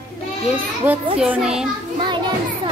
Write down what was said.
Yes, what's your name? My name is.